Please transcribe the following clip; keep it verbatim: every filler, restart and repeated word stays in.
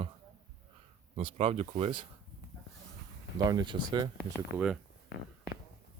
Насправді колись, в давні часи, ще коли.